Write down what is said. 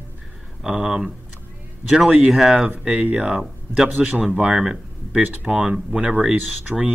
Generally, you have a depositional environment based upon whenever a stream